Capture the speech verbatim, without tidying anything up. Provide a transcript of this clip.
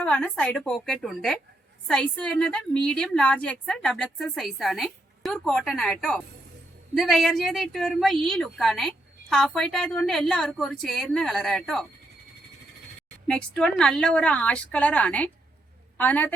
ആണ്. Side pocket ഉണ്ട്. Size വരുന്നത് medium, large, X L, double X L size ആണ്. പ്യൂർ കോട്ടൺ ആയിട്ടോ. ഇത് വെയർ ചെയ്ത് ഇട്ട് വരുമ്പോ ഈ ലുക്കാണ്. ഹാഫ് വൈറ്റ് ആയതുകൊണ്ട് എല്ലാവർക്കും ഒരു ചേരുന്ന കളറാട്ടോ. നെക്സ്റ്റ് വൺ നല്ല ഒരു ആഷ് കളറാണ്. അതിനകത്ത്.